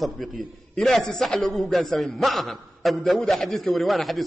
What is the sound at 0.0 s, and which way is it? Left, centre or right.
A man's voice, centre.